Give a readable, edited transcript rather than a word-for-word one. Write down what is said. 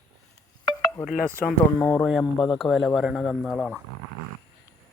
1 ലക്ഷം 90 80ഒക്കെ വില പറയണ കന്നുകളാണ്.